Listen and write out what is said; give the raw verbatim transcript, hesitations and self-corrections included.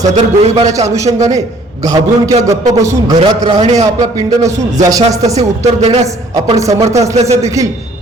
सदर गोळीबाराच्या अनुषंगाने घाबरून किंवा गप्प बसून घरात राहणे हा आपला पिंड नसून जशास तसे उत्तर देण्यास आपण समर्थ असल्याचे देखील.